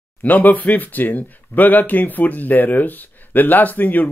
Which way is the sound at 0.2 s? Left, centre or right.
Left.